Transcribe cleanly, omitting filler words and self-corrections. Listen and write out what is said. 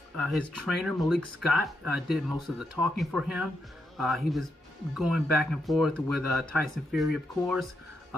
His trainer, Malik Scott, did most of the talking for him. He was going back and forth with Tyson Fury, of course.